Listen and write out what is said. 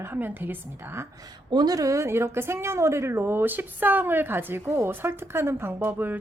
하면 되겠습니다. 오늘은 이렇게 생년월일로 십성을 가지고 설득하는 방법을